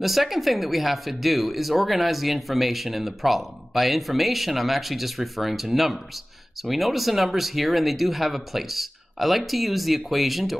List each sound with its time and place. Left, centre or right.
0.0 s speech: centre